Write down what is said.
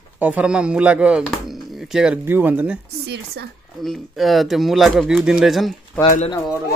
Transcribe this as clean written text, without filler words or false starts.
अफरमा मुलाको के गरे बिउ भन्छ नि, त्यो मुलाको बिउ दिँदैछन्। प्रायःले नै अर्डर।